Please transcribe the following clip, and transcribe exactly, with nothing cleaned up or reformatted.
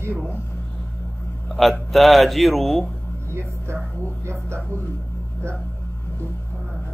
التاجر. يفتح يفتح الدكان.